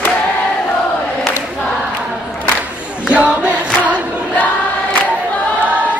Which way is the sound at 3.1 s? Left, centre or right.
Right.